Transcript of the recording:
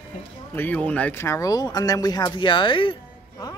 Well, you all know Carol. And then we have Yo.